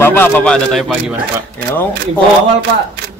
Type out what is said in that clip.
Bapak apa Pak, datanya Pak, gimana Pak? Ya, Info awal, Pak.